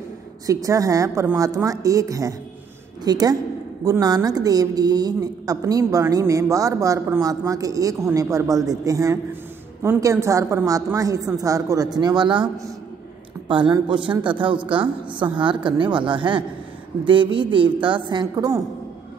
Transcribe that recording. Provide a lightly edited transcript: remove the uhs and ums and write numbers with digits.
शिक्षा है परमात्मा एक है। ठीक है, गुरु नानक देव जी अपनी वाणी में बार बार परमात्मा के एक होने पर बल देते हैं। उनके अनुसार परमात्मा ही संसार को रचने वाला, पालन पोषण तथा उसका संहार करने वाला है। देवी देवता सैकड़ों।